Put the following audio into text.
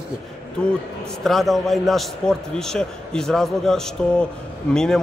Tu strada ovaj naš sport više iz razloga što mi ne